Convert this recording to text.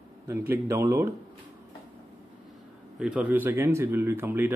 Then click download. Wait for a few seconds, it will be completed.